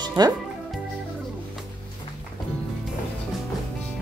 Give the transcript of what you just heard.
Hè?